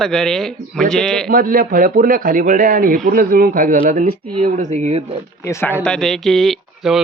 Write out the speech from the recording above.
घर आहे म्हणजे मधल्या फळ्या पूर्ण खाली पडल्या आणि हे पूर्ण जळून खाक झाला, तर नुसती एवढंच हे. ते सांगतात आहे की जवळ.